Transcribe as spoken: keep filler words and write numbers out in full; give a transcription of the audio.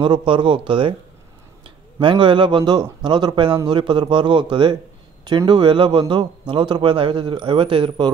ನೂರು ರೂಪಾಯಿವರೆಗೂ ಹೋಗ್ತದೆ. ಮ್ಯಾಂಗೋ ಎಲ್ಲ ಬಂದು ನಲವತ್ತು ರೂಪಾಯಿಂದ ನೂರಿಪ್ಪತ್ತು ರೂಪಾಯಿವರೆಗೂ ಹೋಗ್ತದೆ. ಚೆಂಡು ಹೂವು ಎಲ್ಲ ಬಂದು ನಲವತ್ತು ರೂಪಾಯಿಂದ ಐವತ್ತೈದು ಐವತ್ತೈದು ರೂಪಾಯಿ.